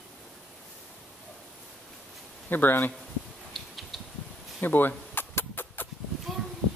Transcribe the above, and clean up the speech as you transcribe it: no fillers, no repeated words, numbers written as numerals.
Here, Brownie. Here, boy.